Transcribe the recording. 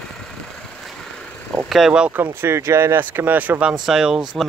Okay, welcome to J&S Commercial Van Sales.